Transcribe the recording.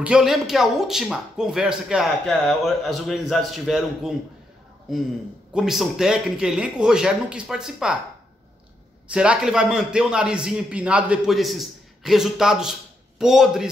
Porque eu lembro que a última conversa que as organizadas tiveram com comissão técnica, elenco, o Rogério não quis participar. Será que ele vai manter o narizinho empinado depois desses resultados podres?